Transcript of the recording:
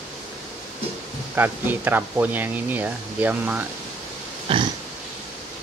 Kaki traponya yang ini ya, dia.